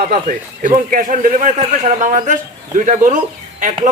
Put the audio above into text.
আছে এবং cash on delivery থাকবে সারা বাংলাদেশ। দুইটা গরু 1।